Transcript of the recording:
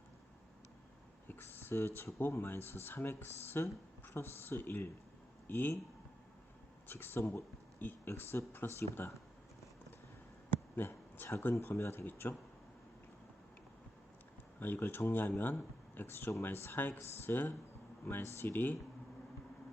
X제곱 마이너스 3x 플러스 1 이 직선 x 플러스 2보다 네, 작은 범위가 되겠죠. 이걸 정리하면 x제곱 마이너스 4x 마이너스 1이.